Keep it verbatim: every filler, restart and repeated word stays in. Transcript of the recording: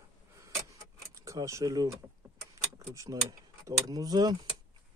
Քաշելու ռուչնոյ տորմուզը։